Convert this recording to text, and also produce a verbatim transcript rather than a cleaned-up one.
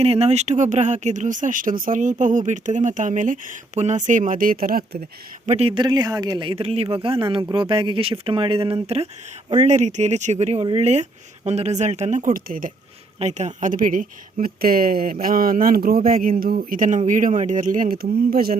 ನಾವೆಷ್ಟು ಗೊಬ್ಬರ ಹಾಕಿದರೂ ಸಹ ಅಷ್ಟೊಂದು ಸ್ವಲ್ಪ ಹೂ ಬಿಡ್ತದೆ ಮತ್ತು ಆಮೇಲೆ ಪುನಃ ಸೇಮ್ ಅದೇ ಥರ ಆಗ್ತದೆ. ಬಟ್ ಇದರಲ್ಲಿ ಹಾಗೆ ಅಲ್ಲ. ಇದರಲ್ಲಿ ಇವಾಗ ನಾನು ಗ್ರೋ ಬ್ಯಾಗಿಗೆ ಶಿಫ್ಟ್ ಮಾಡಿದ ನಂತರ ಒಳ್ಳೆ ರೀತಿಯಲ್ಲಿ ಚಿಗುರಿ ಒಳ್ಳೆಯ ಒಂದು ರಿಸಲ್ಟನ್ನು ಕೊಡ್ತಾ ಇದೆ, ಆಯಿತಾ? ಅದು ಬಿಡಿ. ಮತ್ತು ನಾನು ಗ್ರೋ ಬ್ಯಾಗಿಂದು ಇದನ್ನು ವೀಡಿಯೋ ಮಾಡಿದರಲ್ಲಿ ನನಗೆ ತುಂಬ ಜನ.